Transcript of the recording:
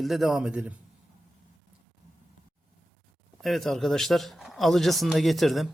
Devam edelim. Evet arkadaşlar, alıcısını da getirdim.